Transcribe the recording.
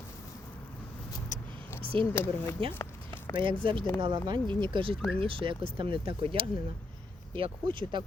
Всім доброго дня. Ми, як завжди, на лаванді. Не кажіть мені, що якось там не так одягнена. Як хочу, так.